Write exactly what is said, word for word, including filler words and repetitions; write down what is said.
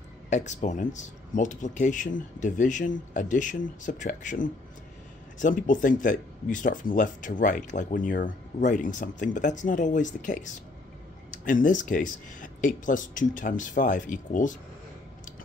Exponents, multiplication, division, addition, subtraction. Some people think that you start from left to right, like when you're writing something, but that's not always the case. In this case, eight plus two times five equals